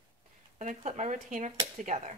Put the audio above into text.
Then I clip my retainer clip together.